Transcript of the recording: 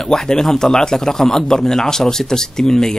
واحدة منهم طلعت لك رقم أكبر من ال 10 و66 من 100.